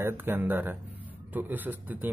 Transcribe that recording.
के अंदर है। तो इस स्थिति।